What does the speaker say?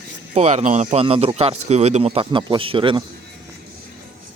Повернемо, напевно, на Друкарську і вийдемо так на площу Ринок.